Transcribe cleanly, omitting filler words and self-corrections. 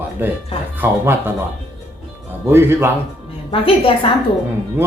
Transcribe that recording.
อดเลย ค่ะ เข้ามาตลอดบ่มีผิดหวัง แม่นบางที่แตกสามตัว งว